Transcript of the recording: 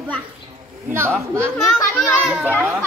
Num barco? Num caminhão. Num barco.